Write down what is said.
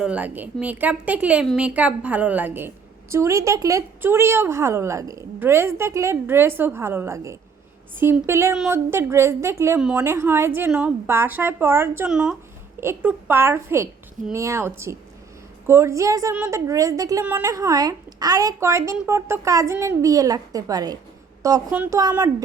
লাগে, মেকআপ দেখলে মেকআপ ভালো লাগে, চুড়ি দেখলে চুড়িও ভালো লাগে, ড্রেস দেখলে ড্রেসও ভালো লাগে। সিম্পলের মধ্যে ড্রেস দেখলে মনে হয় যেন বাসায় পরার জন্য একটু পারফেক্ট নেওয়া উচিত। গর্জিয়াসের মধ্যে ড্রেস দেখলে মনে হয় আরে কয়দিন পর তো কাজিনের বিয়ে লাগতে পারে, তখন তো আমার।